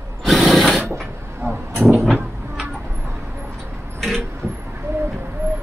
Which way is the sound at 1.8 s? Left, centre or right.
Right.